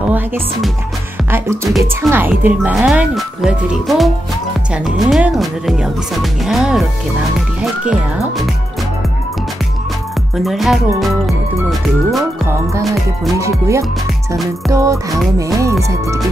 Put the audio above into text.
하겠습니다. 아, 이쪽에 창 아이들만 보여드리고 저는 오늘은 여기서 그냥 이렇게 마무리 할게요. 오늘 하루 모두 모두 건강하게 보내시고요. 저는 또 다음에 인사드리겠습니다.